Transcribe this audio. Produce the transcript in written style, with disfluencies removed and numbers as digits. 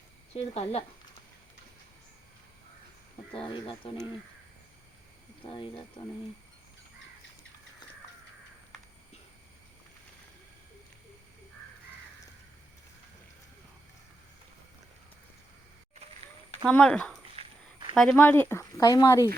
പക്ഷേ ഇത് കല്ല. കർത്താവേ കാത്തോണേ, കർത്താവേ കാത്തോണേ. നമ്മൾ പരിമാടി കൈമാറി.